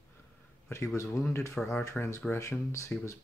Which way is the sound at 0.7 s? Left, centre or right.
Left.